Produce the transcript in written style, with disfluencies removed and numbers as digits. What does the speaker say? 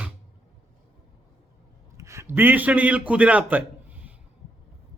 ഭീഷണിയിൽ കുതിരാത്ത.